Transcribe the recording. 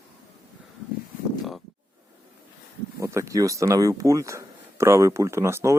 Так. Отакий установив пульт. Правий пульт у нас новий.